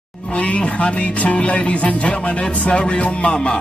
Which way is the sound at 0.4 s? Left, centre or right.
Left.